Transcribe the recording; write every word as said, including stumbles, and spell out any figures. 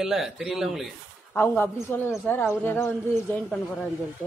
இல்ல தெரியல உங்களுக்கு? அவங்க அப்படி சொல்லலை சார், அவரே தான் வந்து ஜாயின் பண்ண போறாருன்னு சொல்லிட்டு.